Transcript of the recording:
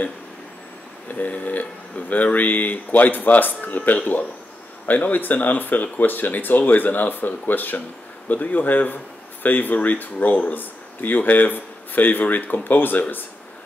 Very quite vast repertoire. I know it's an unfair question, it's always an unfair question, but do you have favorite roles? Do you have favorite composers?